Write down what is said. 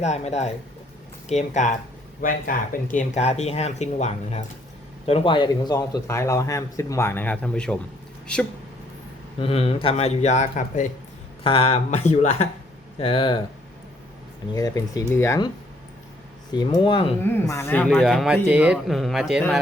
ได้ไม่ได้ เกมการ์ดแวนการ์ดเป็นเกมการ์ดที่ห้ามสิ้นหวังนะครับ จนกว่าจะถึงซองสุดท้ายเราห้ามสิ้นหวังนะครับท่านผู้ชม ชุบ ทามายุยะครับ เอ้ยทามายุระเออ อันนี้ก็จะเป็นสีเหลือง สีม่วง มาแล้ว สีเหลืองมาเจสมาเจสมา